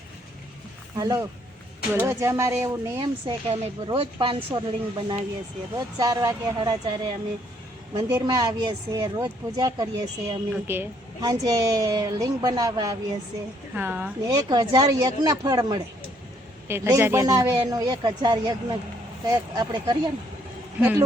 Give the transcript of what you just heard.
હાલો. બોલો. રોજ અમારે એવું નિયમ છે કે અમે રોજ 500 લિંગ બનાવીએ છીએ. રોજ 4 વાગે, 4:30 અમે મંદિરમાં આવીએ છીએ, રોજ પૂજા કરીએ છીએ અમે. સાંજે લિંગ બનાવવા આવીએ છીએ. ને 1000 યજ્ઞ ફળ મળે. લિંગ એક હજાર બનાવે એનું 1000 યજ્ઞ કંઈક આપણે કરીએ ને એટલું.